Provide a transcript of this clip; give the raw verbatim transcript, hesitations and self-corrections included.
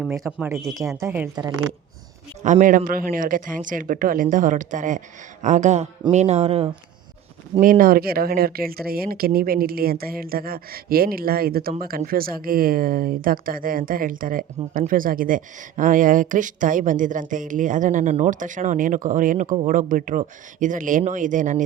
Makeup ಮಾಡಿದ್ದಕ್ಕೆ ಅಂತ ಹೇಳ್ತಾರಲ್ಲಿ. ಆ ಮೇಡಮ್ ರೋಹಿಣಿ ಅವ್ರಿಗೆ thanks ಹೇಳ್ಬಿಟ್ಟು ಅಲ್ಲಿಂದ ಹೊರಡ್ತಾರೆ. ಆಗ ಮೀನಾ ಅವರು ಮೀನಾ ಅವ್ರಿಗೆ ರೋಹಿಣಿ ಅವ್ರು ಕೇಳ್ತಾರೆ, ಏನಕ್ಕೆ ನೀವೇನಿಲ್ಲಿ ಅಂತ ಹೇಳಿದಾಗ, ಏನಿಲ್ಲ, ಇದು ತುಂಬ ಕನ್ಫ್ಯೂಸ್ ಆಗಿ ಇದಾಗ್ತಾ ಇದೆ ಅಂತ ಹೇಳ್ತಾರೆ. ಕನ್ಫ್ಯೂಸ್ ಆಗಿದೆ, ಕ್ರಿಶ್ ತಾಯಿ ಬಂದಿದ್ರಂತೆ ಇಲ್ಲಿ, ಆದರೆ ನನ್ನ ನೋಡಿದ ತಕ್ಷಣ ಅವನೇನಕ್ಕೋ ಅವ್ರು ಏನಕ್ಕೋ ಓಡೋಗ್ಬಿಟ್ರು, ಇದರಲ್ಲಿ ಏನೋ ಇದೆ, ನಾನು.